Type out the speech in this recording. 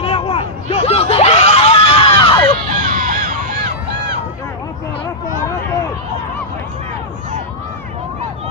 Go, go, go, go! Up on, up on, up on!